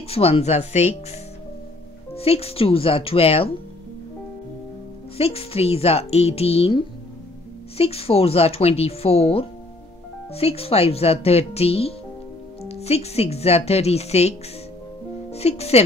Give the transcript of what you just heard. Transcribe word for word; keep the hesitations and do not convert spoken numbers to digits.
Six ones are six, six twos are twelve, six threes are eighteen, six fours are twenty-four, six fives are thirty, six sixes are thirty-six, six sevens.